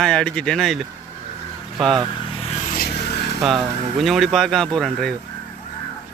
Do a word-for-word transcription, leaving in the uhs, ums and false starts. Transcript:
அடிச்சிட்டேனா இல்லை? பா பா, கொஞ்சம் கூடி பார்க்காம போகிறேன் டிரைவர்.